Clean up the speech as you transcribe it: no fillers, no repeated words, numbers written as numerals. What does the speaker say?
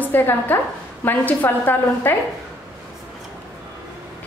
కనుక మంచి ఫలితాలు ఉంటాయి.